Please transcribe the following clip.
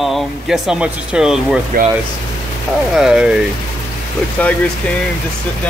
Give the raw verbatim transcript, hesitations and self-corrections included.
Um, guess how much this turtle is worth, guys? Hi. Look, Tigress came to sit down.